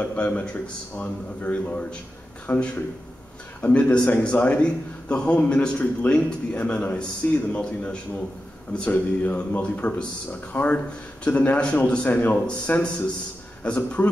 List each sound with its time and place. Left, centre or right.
0.0 s a man's voice: left